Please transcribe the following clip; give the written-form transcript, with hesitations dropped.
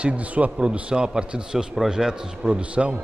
De sua produção, a partir dos seus projetos de produção.